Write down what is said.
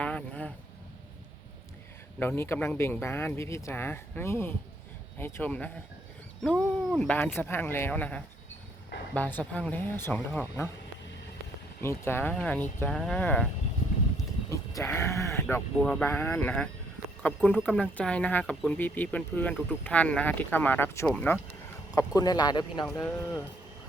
านนะ ดอกนี้กำลังเบ่งบานพี่ๆจ๋านี่ ให้ชมนะ นู่นบานสะพรั่งแล้วนะฮะ บานสะพรั่งแล้วสองดอกเนาะ นี่จ้านี่จ้า นี่จ้าดอกบัวบานนะฮะขอบคุณทุกกำลังใจนะฮะขอบคุณพี่ๆเพื่อนๆทุกๆท่านนะฮะที่เข้ามารับชมเนาะ ขอบคุณหลายๆเด้อพี่น้องเด้อ